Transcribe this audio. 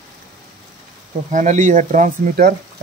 तो फाइनली यह है ट्रांसमीटर।